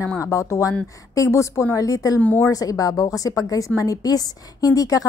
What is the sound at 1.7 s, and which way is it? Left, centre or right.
A woman's voice, left.